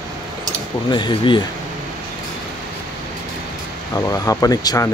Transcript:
पूर्ण हेवी आहे. हा बघा, हा पण एक छान.